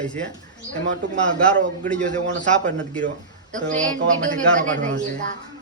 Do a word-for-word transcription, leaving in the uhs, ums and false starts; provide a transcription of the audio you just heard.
છે. એમાં ટૂંકમાં ગારો ગળી ગયો છે, ઓનો સાપ જ નથી ગીરો. તો તો કવામાંથી ગારો કાઢવાનો છે.